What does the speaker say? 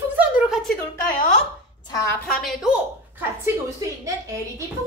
풍선으로 같이 놀까요? 자, 밤에도 같이 놀 수 있는 LED.